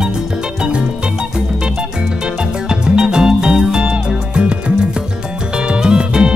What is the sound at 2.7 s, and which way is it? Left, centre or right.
Music, centre.